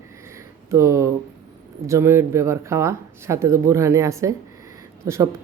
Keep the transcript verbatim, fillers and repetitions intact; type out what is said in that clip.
তো জমে উঠবে এবার খাওয়া, সাথে তো বুরহানি আছে। তো সব।